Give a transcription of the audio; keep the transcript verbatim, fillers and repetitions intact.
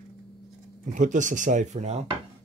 And put this aside for now.